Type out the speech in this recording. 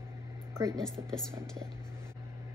greatness that this one did.